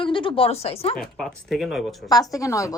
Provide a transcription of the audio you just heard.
কিন্তু একটু বড় সাইজ, হ্যাঁ। হ্যাঁ, 5 থেকে 9 বছর। 5 থেকে 9।